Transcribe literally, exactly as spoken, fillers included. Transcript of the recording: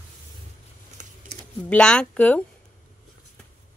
Block.